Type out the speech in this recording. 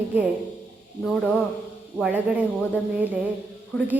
ನೋಡೋ, ಒಳಗಡೆ ಹೋದ ಮೇಲೆ ಹುಡುಗಿ.